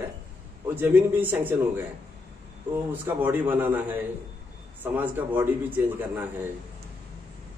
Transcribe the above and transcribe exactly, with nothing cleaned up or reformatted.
वो जमीन भी सैंक्शन हो गया, तो उसका बॉडी बनाना है, समाज का बॉडी भी चेंज करना है।